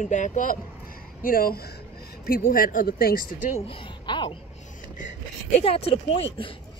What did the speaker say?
Back up, you know, people had other things to do. Ow. It got to the point.